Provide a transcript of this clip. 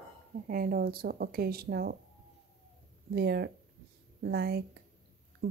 and also occasional wear like.